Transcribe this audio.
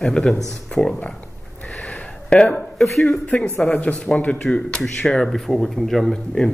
evidence for that. A few things that I just wanted to share before we can jump